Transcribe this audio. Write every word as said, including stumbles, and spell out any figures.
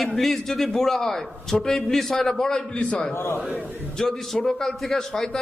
ইবলিস যদি বুড়া হয়, ছোট ইবলিস হয় না বড় ইবলিস হয়? যদি ছোটকাল থেকে শয়তান।